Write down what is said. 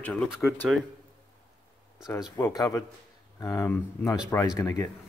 It looks good too, so it's well covered. No spray's going to get